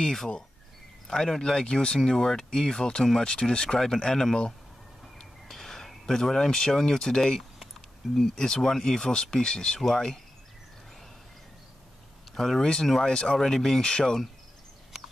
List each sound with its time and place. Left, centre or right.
0.0 s speech: centre
5.5 s speech: centre
8.0 s speech: centre
8.4 s speech: centre
12.4 s speech: centre